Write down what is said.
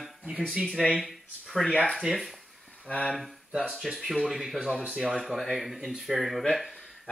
You can see today it's pretty active. That's just purely because obviously I've got it out and interfering with it.